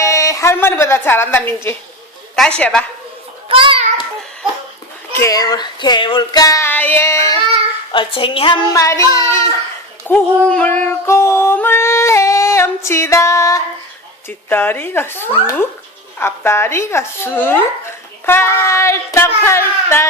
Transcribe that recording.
할머니보다 잘한다, 민지. 다시 해봐. 개울가에 얼챙이 한 마리 고물고물 헤엄치다. 뒷다리가 쑥, 앞다리가 쑥, 팔딱팔딱.